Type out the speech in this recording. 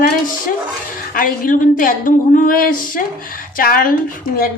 এসছে, আর এগুলো কিন্তু একদম ঘন হয়ে এসছে। চাল।